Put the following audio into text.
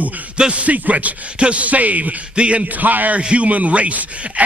The secrets to save the entire human race.